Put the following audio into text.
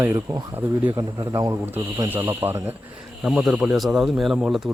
இருக்கும். அது video content நான் உங்களுக்கு கொடுத்துட்டு இருப்பேன். இன்ஷா அல்லாஹ் பாருங்கள். நம்ம தெரு பள்ளிவாசல், அதாவது மேலமுகலத்துக்கு.